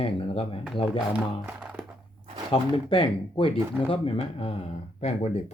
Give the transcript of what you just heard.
งนะครับ เราจะเอามา ทำเป็นแป้งกล้วยดิบนะครับ เห็นไหม แป้งกล้วยดิบ